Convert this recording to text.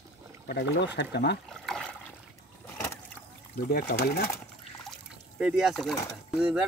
কটা গেল? 60টা না? ভিডিও একটা ভালো না? পেটি আছে কয়েকটা।